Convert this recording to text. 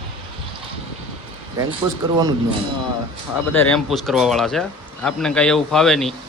Rank push કરવાનું જ ન આવે. આ બધા રેમ પુશ કરવા વાળા છે, આપને કાંઈ એવું ફાવે નહીં.